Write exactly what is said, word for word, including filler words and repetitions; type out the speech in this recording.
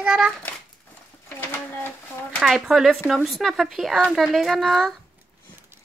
Ligger der? Har I prøvet at løfte numsen af papiret, om der ligger noget?